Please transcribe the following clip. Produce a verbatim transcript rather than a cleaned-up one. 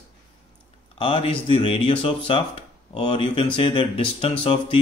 R is the radius of shaft, or you can say that distance of the